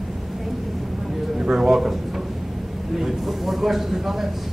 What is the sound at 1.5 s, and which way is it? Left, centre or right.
Speech, centre.